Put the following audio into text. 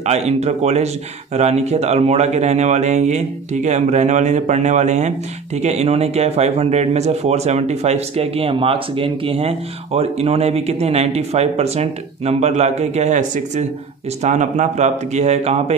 Inter college Ranikhet Almora के रहने वाले हैं ये, ठीक है, रहने वाले हैं, पढ़ने वाले हैं, ठीक है। इन्होंने क्या है 500 में से 475 क्या किए हैं, मार्क्स गेन किए हैं। और इन्होंने भी कितने 95% नंबर ला के क्या है 6 स्थान अपना प्राप्त किया है। कहाँ पे?